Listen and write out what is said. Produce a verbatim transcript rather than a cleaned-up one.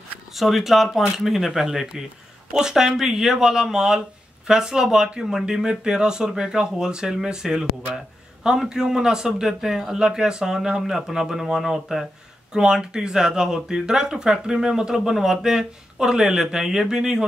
Sorry चार पाँच महीने पहले की। उस टाइम भी ये वाला माल फैसलाबाद की मंडी में तेरह सौ रुपये का होलसेल में सेल हुआ है। हम क्यों मुनासिब देते हैं? अल्लाह के एहसान है, हमने अपना बनवाना होता है, क्वांटिटी ज़्यादा होती है, डायरेक्ट फैक्ट्री में मतलब बनवाते हैं और ले लेते हैं। ये भी नहीं।